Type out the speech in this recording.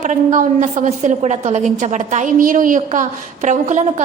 పరంగా ఉన్న సమస్యలు కూడా తొలగించబడతాయి. మీరు ఈ యొక్క ప్రముఖులను